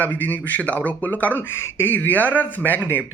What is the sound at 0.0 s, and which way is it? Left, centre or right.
Speech, left.